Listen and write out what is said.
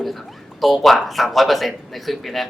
นะครับโตกว่า 300%ในครึ่งปีแรก